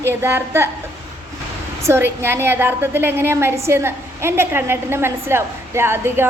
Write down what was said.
ഞാൻ യഥാർത്ഥത്തിൽ എങ്ങനെയാണ് മരിച്ചതെന്ന് എന്റെ കണ്ണേട്ടന് മനസ്സിലാവും. രാധിക.